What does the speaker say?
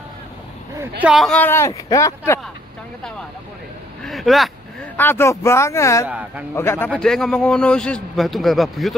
Congor aja. Jangan ketawa, enggak boleh. Lah, aduh banget. Iya, kan. Oh enggak, tapi dia ngomong ngono sih Mbah Tunggal Mbah Buyut.